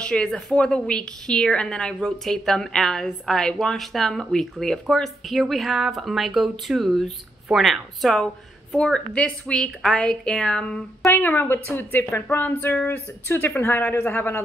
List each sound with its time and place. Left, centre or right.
0.0 s a woman's voice: centre
8.7 s a woman's voice: centre
11.1 s speech: left